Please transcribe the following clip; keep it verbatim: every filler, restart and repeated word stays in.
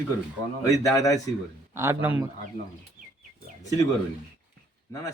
করুন, ওই দাগ দাগ সিল করুন। আট নম্বর। আট নম্বর। সিল করবেন না না।